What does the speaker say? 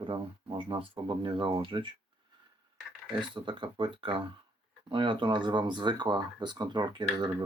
którą można swobodnie założyć. Jest to taka płytka, no ja to nazywam zwykła, bez kontrolki rezerwy.